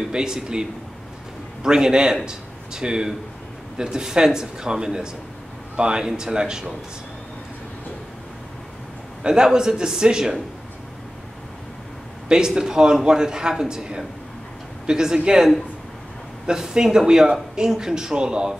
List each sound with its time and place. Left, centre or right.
0.1 s speech: centre
9.2 s speech: centre
12.3 s speech: centre
16.4 s speech: centre